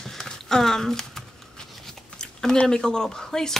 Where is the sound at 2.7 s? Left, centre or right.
Centre.